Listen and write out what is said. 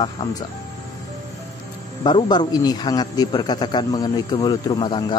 Hamzah. Baru-baru ini hangat diperkatakan mengenai kemelut rumah tangga.